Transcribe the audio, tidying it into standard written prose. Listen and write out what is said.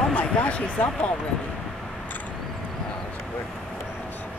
Oh my gosh, he's up already. Wow, that's quick.